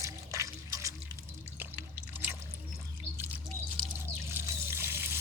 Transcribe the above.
(no speech)